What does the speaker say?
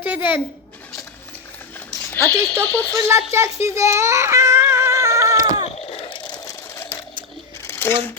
Edin. Ateş topu fırlatacak size.